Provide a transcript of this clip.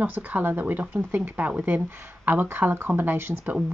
Not a colour that we'd often think about within our colour combinations, but